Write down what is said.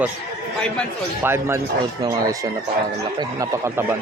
Boss? 5 months old. 5 months old na mga guys yun. Napakalaki, napakataba.